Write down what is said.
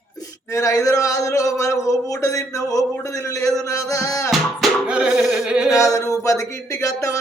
నేను హైదరాబాద్ లో మన ఓ పూట తిన్నా ఓ పూట తినలేదు నాదా. నాదా నువ్వు బతికింటికి అత్తవా.